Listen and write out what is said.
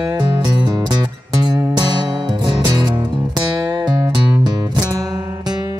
(no speech)